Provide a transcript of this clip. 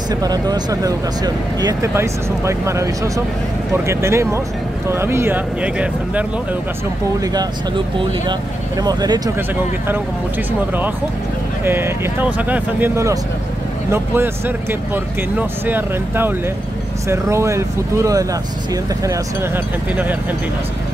Para todo eso es la educación. Y este país es un país maravilloso porque tenemos todavía, y hay que defenderlo, educación pública, salud pública, tenemos derechos que se conquistaron con muchísimo trabajo y estamos acá defendiéndolos. No puede ser que porque no sea rentable se robe el futuro de las siguientes generaciones de argentinos y argentinas.